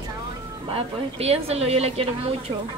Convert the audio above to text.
Va, pues piénselo, yo le quiero mucho.